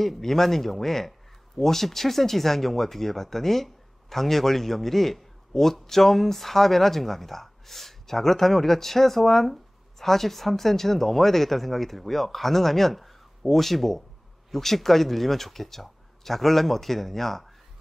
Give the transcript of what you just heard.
미만인 경우에 57cm 이상인 경우와 비교해 봤더니 당뇨에 걸릴 위험률이 5.4배나 증가합니다. 자, 그렇다면 우리가 최소한 43cm는 넘어야 되겠다는 생각이 들고요. 가능하면 55, 60까지 늘리면 좋겠죠. 자, 그러려면 어떻게 되느냐?